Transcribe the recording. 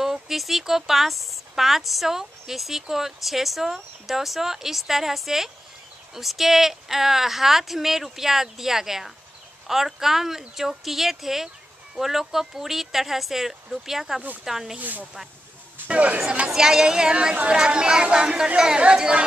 तो किसी को 500, किसी को 600, 200, इस तरह से उसके हाथ में रुपया दिया गया और काम जो किए थे वो लोग को पूरी तरह से रुपया का भुगतान नहीं हो पाया। समस्या यही है, मजदूर आदमी है, काम करते हैं, मजदूरी।